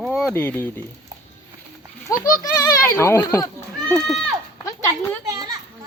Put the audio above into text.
อ้ดีดีดี ปุ๊กปุ๊กเอ้ย เอา มันกัดมือ